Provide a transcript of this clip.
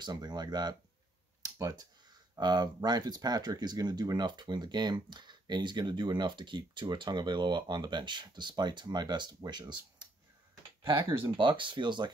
Something like that. But Ryan Fitzpatrick is going to do enough to win the game, and he's going to do enough to keep Tua Tagovailoa on the bench, despite my best wishes. Packers and Bucks feels like